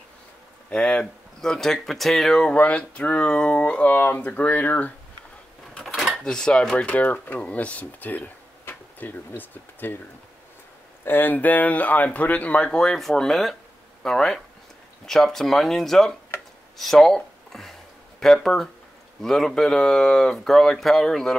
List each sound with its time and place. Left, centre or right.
0.7 s speech: centre
1.4 s speech: centre
2.3 s speech: centre
3.9 s speech: left
6.2 s speech: centre
6.9 s speech: left
11.1 s speech: left; by 21.4 s centre